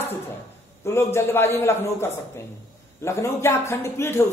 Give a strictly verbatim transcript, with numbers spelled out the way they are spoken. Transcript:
स्थित है? तो लोग जल्दबाजी में लखनऊ कर सकते हैं। लखनऊ क्या खंडपीठ है?